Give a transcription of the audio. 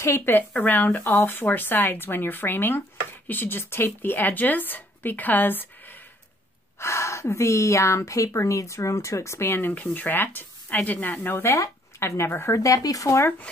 Tape it around all four sides when you're framing. You should just tape the edges because the paper needs room to expand and contract. I did not know that. I've never heard that before.